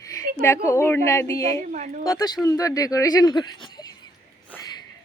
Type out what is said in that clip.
দেখো ওড়না দিয়ে কত সুন্দর ডেকোরেশন করেছে।